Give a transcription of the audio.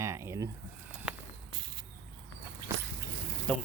เห็น ตรง